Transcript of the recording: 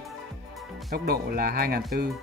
Tốc độ là 2400.